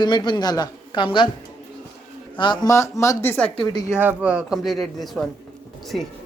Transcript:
Helmet पण घाला कामगार. हा, mark this activity you have completed this one. See.